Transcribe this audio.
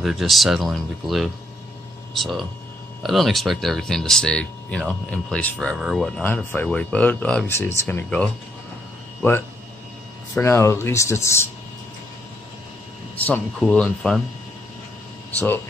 They're just settling the glue. So I don't expect everything to stay, you know, in place forever or whatnot. If I wipe out, obviously it's going to go. But for now, at least it's something cool and fun. So.